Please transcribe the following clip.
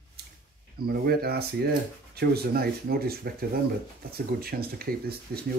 I'm going to wait to RCA Tuesday night, no disrespect to them, but that's a good chance to keep this new